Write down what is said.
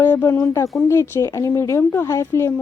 बनवून टाकून घ्यायचे आणि medium to high flame.